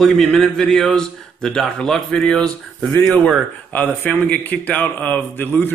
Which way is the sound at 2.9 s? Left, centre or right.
Left.